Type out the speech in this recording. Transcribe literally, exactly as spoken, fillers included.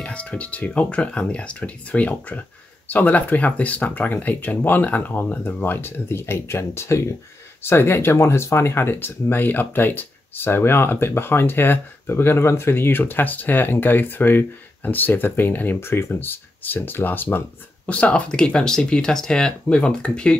S twenty-two Ultra and the S twenty-three Ultra. So on the left we have the Snapdragon eight Gen one and on the right the eight Gen two. So the eight Gen one has finally had its May update, so we are a bit behind here, but we're gonna run through the usual tests here and go through and see if there have been any improvements since last month. We'll start off with the Geekbench C P U test here, move on to the compute.